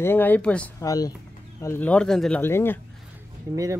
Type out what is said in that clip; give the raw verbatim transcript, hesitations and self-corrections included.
Den ahí pues al, al orden de la leña. Y miren.